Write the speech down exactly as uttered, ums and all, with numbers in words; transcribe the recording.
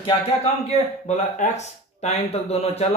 क्या क्या काम किए, बोला एक्स टाइम तक दोनों चला।